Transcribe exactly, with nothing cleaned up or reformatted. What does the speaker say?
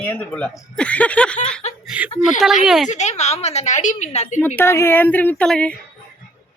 ஏந்து புள்ள. முத்தழகு. மாமா அந்த நடி மின்னா. முத்தழகு, ஏந்திரி முத்தழகு.